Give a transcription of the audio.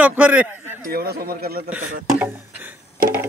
नको रे. एवढा समोर करलं तर कसं?